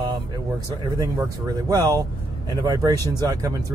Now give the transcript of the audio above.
It works, everything works really well, and the vibrations coming through.